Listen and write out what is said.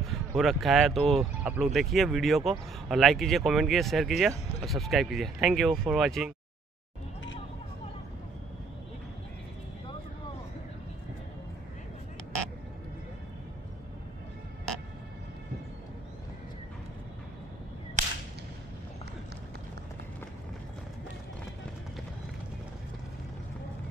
हो रखा है। तो आप लोग देखिए वीडियो को और लाइक कीजिए, कमेंट कीजिए, शेयर कीजिए और सब्सक्राइब कीजिए। Thank you for watching.